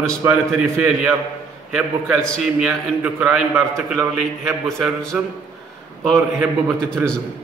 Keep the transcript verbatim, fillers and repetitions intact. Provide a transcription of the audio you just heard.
Respiratory failure, hypocalcemia, endocrine, particularly hypothyroidism or hypopituitarism.